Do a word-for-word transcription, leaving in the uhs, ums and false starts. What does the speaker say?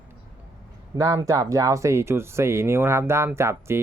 ด้ามจับยาว สี่จุดสี่ นิ้วนะครับ ด้ามจับ G.